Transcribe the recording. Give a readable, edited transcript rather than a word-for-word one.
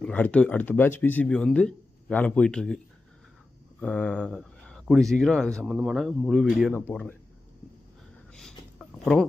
அடுத்த batch PCB வந்து வேலை போயிட்டுருக்கு. கூடிய சீக்கிரம் அது சம்மந்தமான முழு வீடியோ நான் போடுறேன். அப்புறம்.